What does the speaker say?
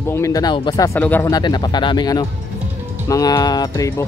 Buong Mindanao. Basta sa lugar ho natin, napakaraming ano, mga tribo.